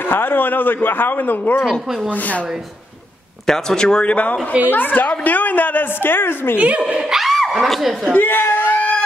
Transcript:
Had one, I was like, how in the world? 10.1 calories. That's what you're worried about? Stop doing that, that scares me. Ew. I'm actually gonna throw. Yeah!